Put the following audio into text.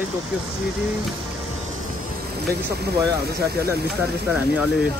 Tokyo city देखिसक्नुभयो हाम्रो साथीहरूले। अलि बिस्तारै बिस्तारै हामी अलि।